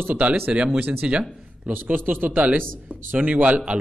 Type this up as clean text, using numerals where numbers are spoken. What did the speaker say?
Totales sería muy sencilla. Los costos totales son igual a